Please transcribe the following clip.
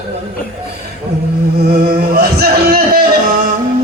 বাজান রে।